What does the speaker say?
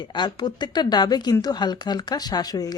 আর প্রত্যেকটা ডাবে কিন্তু হালকা হালকা শ্বাস হয়ে গেছে।